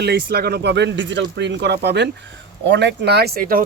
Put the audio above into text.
Less লাগানো পাবেন, digital print করা পাবেন, অনেক নাইস। এটা।